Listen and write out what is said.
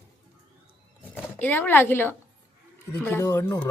இது எவ்வளோ கிலோ? இது கிலோ 800.